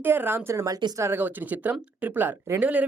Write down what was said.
NTR Ram Charan multi star గా వచ్చిన చిత్రం RRR. 2020.